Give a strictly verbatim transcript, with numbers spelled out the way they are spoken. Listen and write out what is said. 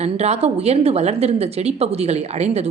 நன்றாக உயர்ந்து வளர்ந்திருந்த செடிப்பகுதிகளை அடைந்ததும்.